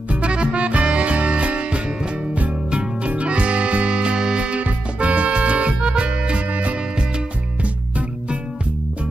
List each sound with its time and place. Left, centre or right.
0.1 s music: right